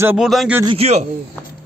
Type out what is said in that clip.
Buradan gözüküyor.